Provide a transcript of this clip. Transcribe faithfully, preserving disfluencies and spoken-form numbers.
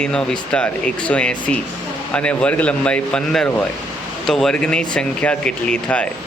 નો વિસ્તાર એકસો એંસી અને વર્ગ લંબાઈ પંદર હોય તો વર્ગની સંખ્યા કેટલી થાય?